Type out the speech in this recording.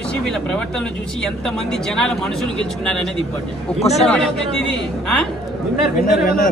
చూసి, వీళ్ళ ప్రవర్తనలు చూసి ఎంతమంది జనాల మనుషులు గెలుచుకున్నారు అనేది ఇంపార్టెంట్. ప్రతిదీ.